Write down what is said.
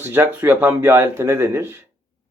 Sıcak su yapan bir alete ne denir?